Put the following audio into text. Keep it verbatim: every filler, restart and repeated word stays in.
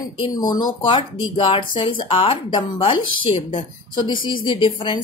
In monocot, the guard cells are dumbbell shaped. So this is the difference.